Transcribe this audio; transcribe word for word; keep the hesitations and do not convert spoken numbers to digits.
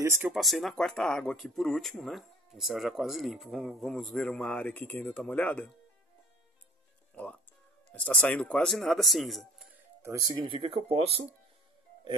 Esse que eu passei na quarta água aqui por último, né? Pincel já quase limpo. Vamos, vamos ver uma área aqui que ainda está molhada. Olha lá. Mas está saindo quase nada cinza. Então isso significa que eu posso